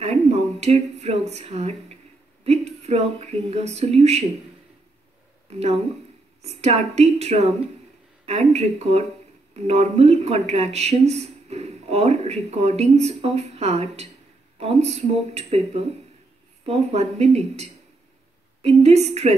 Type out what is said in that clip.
And mounted frog's heart with frog ringer solution. Now start the drum and record normal contractions or recordings of heart on smoked paper for 1 minute. In this